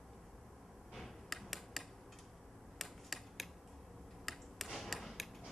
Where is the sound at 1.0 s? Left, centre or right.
Centre.